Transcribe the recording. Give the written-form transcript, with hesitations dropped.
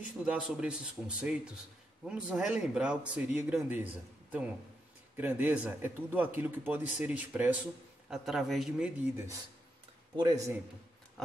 Estudar sobre esses conceitos, vamos relembrar o que seria grandeza. Então, grandeza é tudo aquilo que pode ser expresso através de medidas. Por exemplo,